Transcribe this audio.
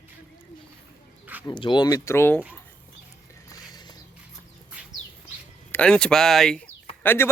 જુઓ મિત્રો, અંશભાઈ, અંજુભાઈ.